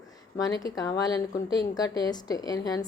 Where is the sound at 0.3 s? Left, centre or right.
Centre.